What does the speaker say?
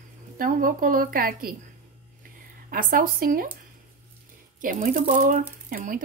Então, vou colocar aqui a salsinha, que é muito boa, é muito